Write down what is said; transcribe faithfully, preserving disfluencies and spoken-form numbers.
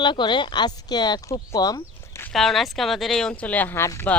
করে আজকে খুব কম, কারণ আজকে আমাদের এই অঞ্চলে হাট বা।